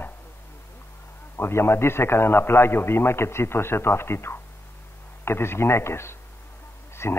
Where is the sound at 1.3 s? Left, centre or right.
Left.